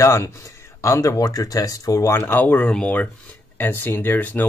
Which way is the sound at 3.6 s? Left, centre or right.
Left.